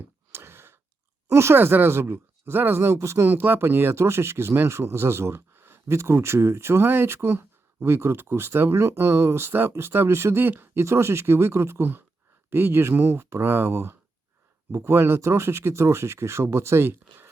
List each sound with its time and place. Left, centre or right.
0.3 s a sound: right
1.3 s speech: right
3.2 s speech: right